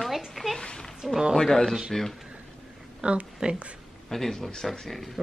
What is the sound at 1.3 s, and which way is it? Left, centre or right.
Speech, centre.